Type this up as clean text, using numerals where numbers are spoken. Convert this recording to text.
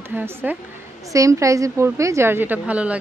আছে, সেম প্রাইসে পড়বে, যার যেটা ভালো লাগে।